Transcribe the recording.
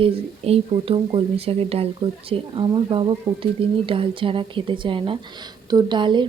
এই প্রথম কলমি শাকের ডাল করছে। আমার বাবা প্রতিদিনই ডাল ছাড়া খেতে চায় না, তো ডালের।